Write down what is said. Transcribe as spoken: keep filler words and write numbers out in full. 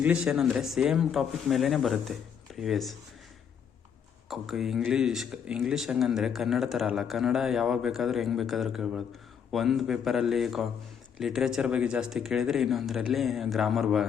English ಏನಂದರೆ same topic ಮೇಲೇ ಬರುತ್ತೆ previous. English English ಹೆಂಗಂದರೆ ಕನ್ನಡ ಥರ ಅಲ್ಲ. ಕನ್ನಡ ಯಾವಾಗ ಬೇಕಾದರೂ ಹೆಂಗೆ ಬೇಕಾದರೂ ಕೇಳ್ಬೋದು. ಒಂದು ಪೇಪರಲ್ಲಿ ಕಾ ಲಿಟ್ರೇಚರ್ ಬಗ್ಗೆ ಜಾಸ್ತಿ ಕೇಳಿದರೆ, ಇನ್ನೊಂದರಲ್ಲಿ ಗ್ರಾಮರ್ ಬ.